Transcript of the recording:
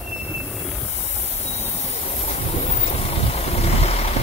(no speech)